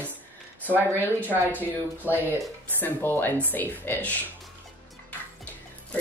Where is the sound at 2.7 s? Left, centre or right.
Left.